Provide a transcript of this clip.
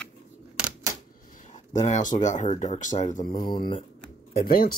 Then I also got her Dark Side of the Moon Advanced.